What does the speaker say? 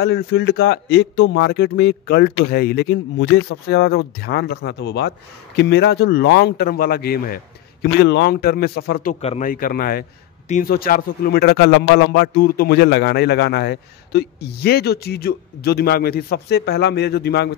Enfield का एक तो मार्केट में एक कल्ट तो है ही, लेकिन मुझे सबसे ज़्यादा जो ध्यान रखना था वो बात कि मेरा जो लॉन्ग टर्म वाला गेम है कि मुझे लॉन्ग टर्म में सफ़र तो करना ही करना है, 300-400 किलोमीटर का लंबा लंबा टूर तो मुझे लगाना ही लगाना है। तो ये जो चीज़ जो दिमाग में थी, सबसे पहला मेरे जो दिमाग में।